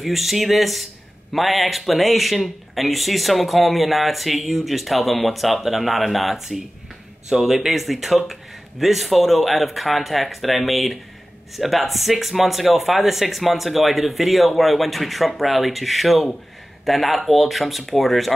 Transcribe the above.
If you see this, my explanation, and you see someone calling me a Nazi, you just tell them what's up, that I'm not a Nazi. So they basically took this photo out of context that I made about 6 months ago, 5 to 6 months ago. I did a video where I went to a Trump rally to show that not all Trump supporters are.